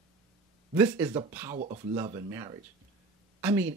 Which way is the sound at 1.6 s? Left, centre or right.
Right.